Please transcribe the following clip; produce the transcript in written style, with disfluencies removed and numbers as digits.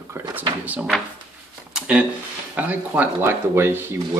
Credits in here somewhere. And I quite like the way he